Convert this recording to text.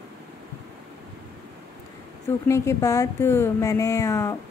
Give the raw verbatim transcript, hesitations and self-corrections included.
सूखने के बाद मैंने।